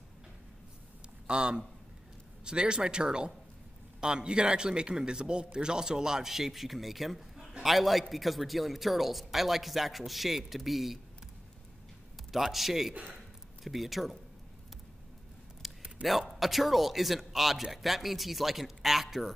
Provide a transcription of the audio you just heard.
So there's my turtle. You can actually make him invisible. There's also a lot of shapes you can make him. I like, because we're dealing with turtles, I like his actual shape to be dot shape to be a turtle. Now, a turtle is an object. That means he's like an actor.